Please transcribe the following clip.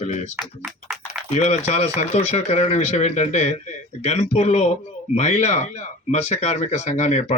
తెలియజేసుకుంటున్నాను. ఇవాళ చాలా సంతోషకరమైన విషయం ఏంటంటే గన్పూర్లో మహిళా మత్స్య కార్మిక సంఘాన్ని ఏర్పాటు.